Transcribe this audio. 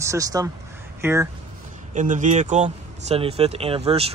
System here in the vehicle, 75th anniversary.